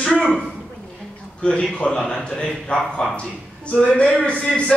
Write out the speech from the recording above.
Truth. เพื่อที่คนเหล่านั้นจะได้รับความจริง So they may receive.